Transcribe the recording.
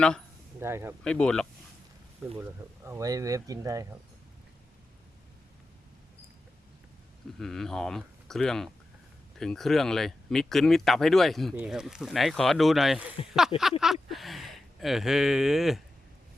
เนาะ ได้ครับ ไม่บูดหรอก ไม่หมดหรอกครับ เอาไว้เวฟกินได้ครับ อื้อหือหอมเครื่องถึงเครื่องเลย มีกึนมีตับให้ด้วย นี่ครับ ไหนขอดูหน่อย เออเฮ้อ